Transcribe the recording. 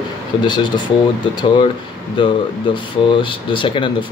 So this is the fourth, the third, the first, the second and the